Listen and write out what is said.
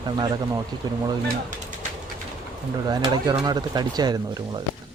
കാരണം അതൊക്കെ നോക്കി കുരുമുളക് ഇങ്ങനെ കൊണ്ടുവിടും. അതിനിടയ്ക്ക് ഒരെണ്ണം എടുത്ത് കടിച്ചായിരുന്നു കുരുമുളക്.